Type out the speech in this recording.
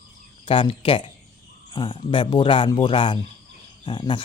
การแกะ แบบโบราณโบราณ นะ